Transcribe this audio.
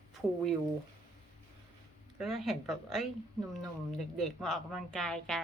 พูวิว ก็จะเห็นแบบเอ้ยหนุ่มๆ เด็กๆ มาออกกำลังกายกัน